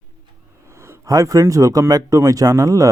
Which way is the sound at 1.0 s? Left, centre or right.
Right.